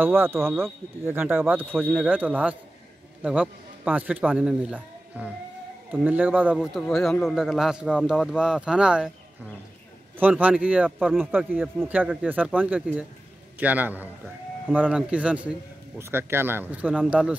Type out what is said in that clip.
हुआ तो हम लोग 1 घंटा के बाद खोजने गए तो लाश लगभग 5 फीट पानी में मिला। तो मिलने के बाद अब तो वही हम लोग लेकर लाश का अहमदाबाद थाना आए, फोन फान किए, प्रमुख का किए, मुखिया का किए, सरपंच का किए। क्या नाम है उनका? हमारा नाम किशन सिंह। उसका क्या नाम है? उसका नाम दालू।